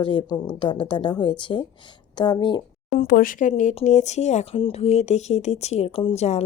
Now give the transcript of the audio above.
এবং দানা দানা হয়েছে। তো আমি পরিষ্কার নেট নিয়েছি, এখন ধুয়ে দেখিয়ে দিচ্ছি এরকম জাল।